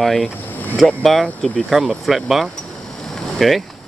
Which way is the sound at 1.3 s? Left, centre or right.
Left.